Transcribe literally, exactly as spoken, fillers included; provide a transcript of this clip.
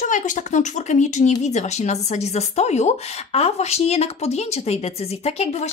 Czemu jakoś tak tą czwórkę mieczy nie widzę właśnie na zasadzie zastoju, a właśnie jednak podjęcie tej decyzji, tak jakby właśnie